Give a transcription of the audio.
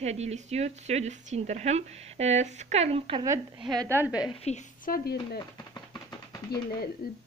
هذه ليسيو 69 درهم. السكر المقرد هذا فيه 6 ديال.